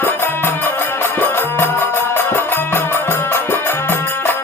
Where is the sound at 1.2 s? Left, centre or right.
Left.